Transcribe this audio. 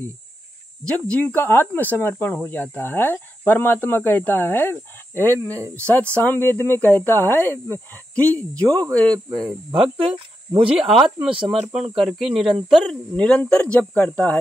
जब जीव का आत्मसमर्पण हो जाता है, परमात्मा कहता है, शायद सामवेद में कहता है कि जो भक्त मुझे आत्मसमर्पण करके निरंतर निरंतर जप करता है।